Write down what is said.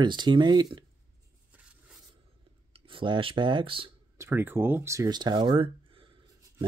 His teammate. Flashbacks. It's pretty cool. Sears Tower.